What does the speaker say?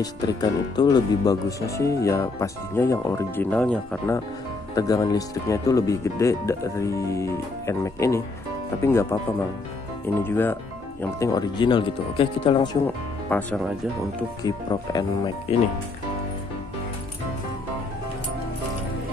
Listrikan itu lebih bagusnya sih ya pastinya yang originalnya, karena tegangan listriknya itu lebih gede dari NMAX ini. Tapi nggak apa-apa mang, ini juga yang penting original gitu. Oke, kita langsung pasang aja untuk Kiprok NMAX ini.